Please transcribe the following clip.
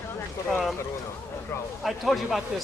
I told you about this.